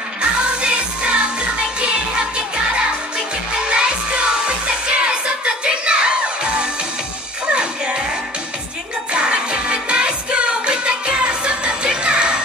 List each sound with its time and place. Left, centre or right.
0.2 s music: right
3.6 s music: right
9.1 s music: right